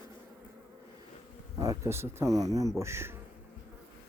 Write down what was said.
Arkası tamamen boş.